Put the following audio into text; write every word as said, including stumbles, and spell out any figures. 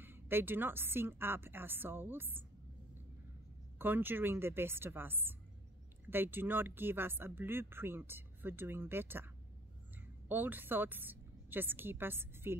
They do not sing up our souls, conjuring the best of us. They do not give us a blueprint for doing better. Old thoughts just keep us feeling.